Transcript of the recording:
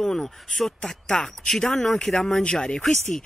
Sono sotto attacco, ci danno anche da mangiare. Questi